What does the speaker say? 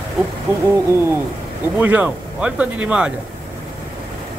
O bujão. Olha o tanto de limalha.